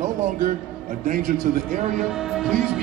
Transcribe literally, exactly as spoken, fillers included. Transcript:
No longer a danger to the area. Please be.